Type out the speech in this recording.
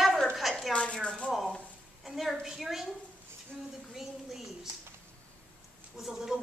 Never cut down your home. And they're peering through the green leaves with a little